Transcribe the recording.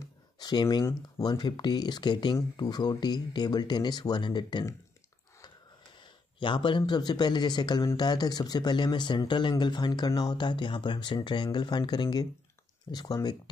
swimming 150, skating 240, table tennis 110। यहाँ पर हम सबसे पहले, जैसे कल मैंने बताया था, सबसे पहले हमें central angle find करना होता है, तो यहाँ पर हम central angle find करेंगे। इसको हम एक